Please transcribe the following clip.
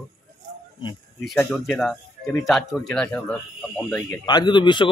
রিক্সা চলছে না, এমনি চার্জ চলছে না, সেরকম সব বন্ধ হয়ে গেছে। আজকে তো বিশ্বকাপ।